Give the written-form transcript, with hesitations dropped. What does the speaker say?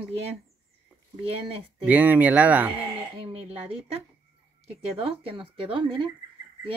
Bien, bien, Bien enmielada. Bien enmieladita que quedó, que nos quedó, miren. Bien.